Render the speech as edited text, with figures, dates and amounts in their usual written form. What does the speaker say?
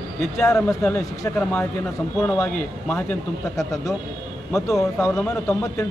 HRMSನಲ್ಲಿ ಶಿಕ್ಷಕರ ಮಾಹಿತಿಯನ್ನು ಸಂಪೂರ್ಣವಾಗಿ ಮಾಹಿತಿಯನ್ನು ತುಂಬತಕ್ಕಂಥದ್ದು ಮತ್ತು 1998.